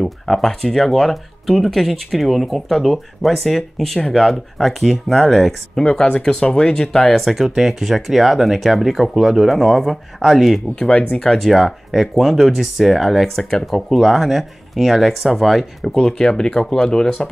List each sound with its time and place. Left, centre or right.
0.0 s speech: centre
5.9 s speech: left; by 10.9 s centre
10.9 s speech: left
11.1 s speech: centre
13.5 s speech: centre
13.8 s speech: centre